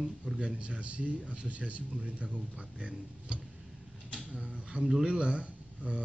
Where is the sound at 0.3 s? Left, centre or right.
Centre.